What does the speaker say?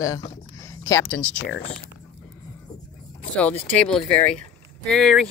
The captain's chairs. So this table is very, very